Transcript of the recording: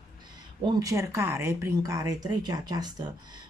O încercare prin care trece această